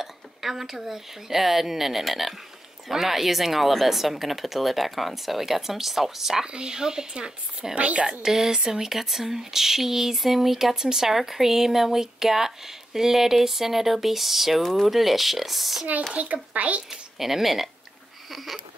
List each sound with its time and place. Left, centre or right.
0.0 s speech: centre
6.4 s speech: right
7.7 s a child's voice: right
8.2 s speech: centre
16.1 s a child's voice: right
16.9 s speech: centre
18.3 s a sound: centre